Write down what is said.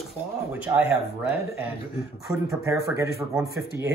Claw, which I have read and couldn't prepare for Gettysburg 158.